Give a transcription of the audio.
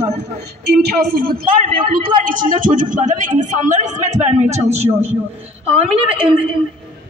İmkansızlıklar ve yokluklar içinde çocuklara ve insanlara hizmet vermeye çalışıyor. Hamile ve